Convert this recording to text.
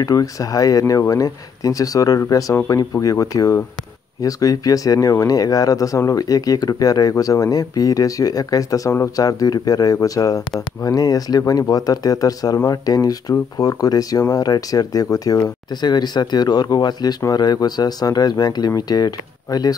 2 Vicks high हेर्ने हो भने 316 रुपियाँसम्म पनि पुगेको थियो। यसको इपिएस हेर्ने हो भने 11.11 रुपियाँ रहेको छ भने पी रेसियो 21.42 रुपियाँ रहेको छ भने यसले पनि 72-73 सालमा 10:4 को रेसियोमा राइट सेयर दिएको थियो। त्यसै गरी साथीहरू, अर्को वाच लिस्टमा रहेको छ sunrise bank limited. अहिले।